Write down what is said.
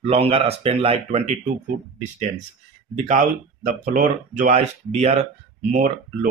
Longer span like 22-foot distance because the floor joist bear more load.